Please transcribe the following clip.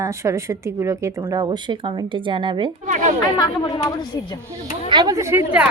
সরস্বতীগুলোকে তোমরা অবশ্যই কমেন্টে জানাবে। আমি মাকে বলছি, মা বলছে সিজ্জা, আমি বলছি সিজ্জা।